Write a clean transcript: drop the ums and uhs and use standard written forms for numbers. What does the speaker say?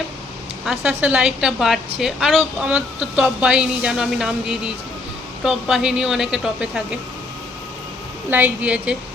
আস্তে আস্তে লাইকটা বাড়ছে। আরও আমার তো টপ বাহিনী জানো, আমি নাম দিয়ে দিয়েছি, টপ বাহিনী অনেকে টপে থাকে, লাইক দিয়েছে।